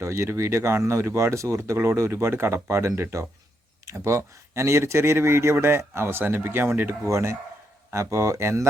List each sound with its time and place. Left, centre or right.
0.0 s speech: right